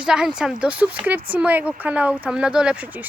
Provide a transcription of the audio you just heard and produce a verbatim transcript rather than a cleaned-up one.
Zachęcam do subskrypcji mojego kanału, tam na dole przecież.